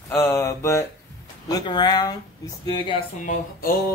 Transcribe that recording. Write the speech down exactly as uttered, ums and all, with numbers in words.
Uh, but look around, we still got some more oil.